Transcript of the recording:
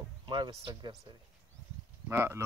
ما بيتسقر سريع. ما.